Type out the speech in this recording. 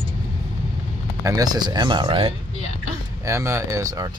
And this is Emma, right? Yeah. Emma is our